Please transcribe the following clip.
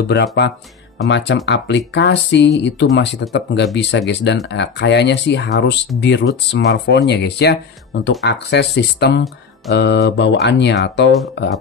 Beberapa macam aplikasi itu masih tetap nggak bisa guys, dan kayaknya sih harus di root smartphone-nya guys ya untuk akses sistem bawaannya atau.